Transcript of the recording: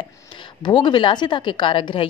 भोग विलासिता के कारक ग्रह।